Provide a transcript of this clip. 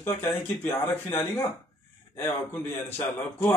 J'espère que équipe ya harak finale nga. Ewa, kundu ya, inshallah. Ko.